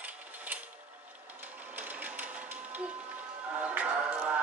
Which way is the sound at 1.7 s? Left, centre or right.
Right.